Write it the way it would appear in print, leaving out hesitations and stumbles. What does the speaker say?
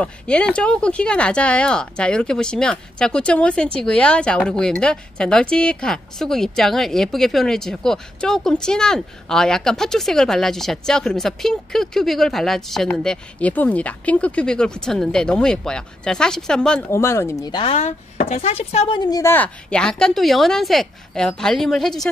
얘는 조금 키가 낮아요. 자, 이렇게 보시면 자, 9.5cm고요. 자, 우리 고객님들 자, 널찍한 수국 입장을 예쁘게 표현을 해주셨고 조금 진한 약간 팥죽색을 발라주셨죠. 그러면서 핑크 큐빅을 발라주셨는데 예쁩니다. 핑크 큐빅을 붙였는데 너무 예뻐요. 자, 43번 5만원입니다. 자, 44번입니다. 약간 또 연한색 발림을 해주셨.